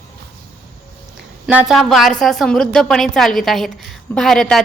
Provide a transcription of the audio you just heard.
नाचा वारसा समृद्धपणे चालवित आहेत. भारतात.